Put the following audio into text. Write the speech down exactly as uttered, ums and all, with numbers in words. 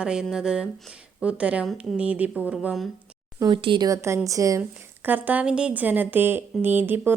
പറയുന്നത്? ഉത്തരം നീതിപൂർവം. നൂറ്റി ഇരുപത്തഞ്ച്. കർത്താവിന്റെ ജനത്തെ നീതിപൂർവം.